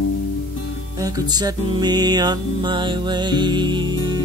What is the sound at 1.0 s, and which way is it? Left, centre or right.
Music, centre.